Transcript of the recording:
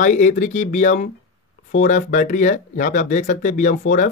A3 की BM4F battery है, यहाँ पे आप देख सकते हैं BM4F।